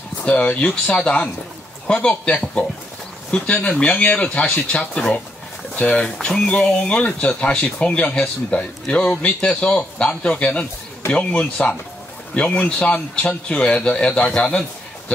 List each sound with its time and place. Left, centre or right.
0.2 s speech: left